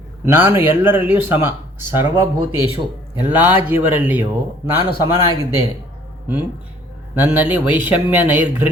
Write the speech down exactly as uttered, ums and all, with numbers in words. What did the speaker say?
ನಾನು ಎಲ್ಲರಲ್ಲಿಯೂ ಸಮ, ಸರ್ವಭೂತೇಶು, ಎಲ್ಲ ಜೀವರಲ್ಲಿಯೂ ನಾನು ಸಮನಾಗಿದ್ದೇನೆ. ನನ್ನಲ್ಲಿ ವೈಷಮ್ಯ ನೈರ್ಘೃಣ್ಯ.